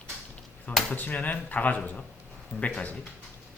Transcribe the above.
그래서 엔터 치면은 다 가져오죠. 공백까지.